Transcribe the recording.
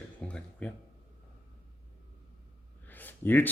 공간이고요.